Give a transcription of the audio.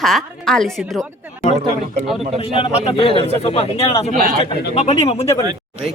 ಆಲಿಸಿದ್ರು. ಬನ್ನಿ, ಮುಂದೆ ಬನ್ನಿ.